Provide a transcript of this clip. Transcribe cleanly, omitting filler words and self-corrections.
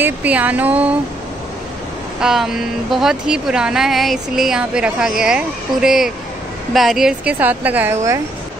ये पियानो बहुत ही पुराना है, इसलिए यहाँ पे रखा गया है, पूरे बैरियर्स के साथ लगाया हुआ है।